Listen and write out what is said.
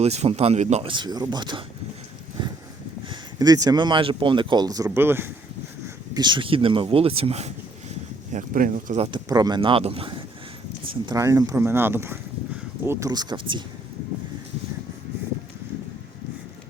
Колись фонтан відновить свою роботу. І дивіться, ми майже повне коло зробили пішохідними вулицями, як прийнято казати, променадом, центральним променадом у Трускавці.